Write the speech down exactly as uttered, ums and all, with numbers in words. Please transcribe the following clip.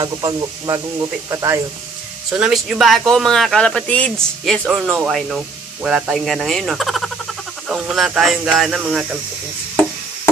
Bago pang, bagong gupit pa tayo. So, na-miss nyo ba ako, mga kalapatids? Yes or no? I know. Wala tayong gana ngayon, no? Kung wala tayong gana, mga kalapatids.